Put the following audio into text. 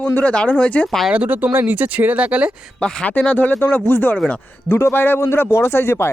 বন্ধুরা দারুণ হয়েছে। পায়রা দুটো তোমরা নিচে ছেড়ে দেখালে বা হাতে না ধরলে তোমরা বুঝতে পারবে না। দুটো পায়রা বন্ধুরা বড় সাইজের পায়রা।